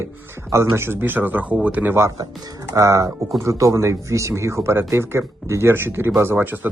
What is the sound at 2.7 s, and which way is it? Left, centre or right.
Speech, right.